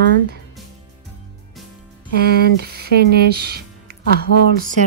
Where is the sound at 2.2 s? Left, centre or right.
Right.